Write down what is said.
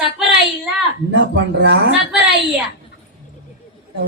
சப்பரா இல்ல. என்ன பண்றா? சப்பரா ஐயா.